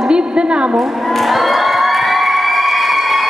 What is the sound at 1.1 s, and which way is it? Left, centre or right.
Crowd, centre.